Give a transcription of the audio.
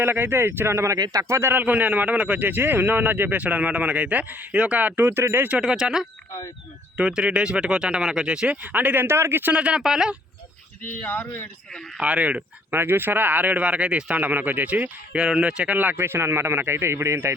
వేలకైతే ఇచ్చారంట మనకైతే. తక్కువ ధరలకు ఉన్నాయి అనమాట మనకు వచ్చేసి. ఉన్న ఉన్న చెప్పేస్తాడు అనమాట మనకైతే. ఇది ఒక 2-3 డేస్ పెట్టుకోవచ్చా? 2-3 డేస్ పెట్టుకోవచ్చు అంట మనకు వచ్చేసి. అంటే ఇది ఎంతవరకు ఇస్తున్నచ్చు పాలు? ఇది 6-7 ఇస్తుంది అన్న. 6-7 మనకు చూసారా, 6-7 వరకు అయితే ఇస్తా ఉంటా మనకు వచ్చేసి. ఇక రెండు సెకండ్ లాక్టేషన్ అనమాట మనకైతే. ఇప్పుడు ఇంత.